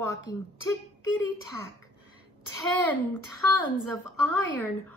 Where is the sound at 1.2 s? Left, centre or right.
Left.